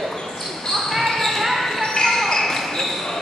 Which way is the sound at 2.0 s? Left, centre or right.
Centre.